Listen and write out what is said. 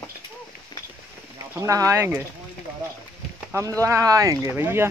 हम नहाएंगे, हम तो नहाएंगे भैया।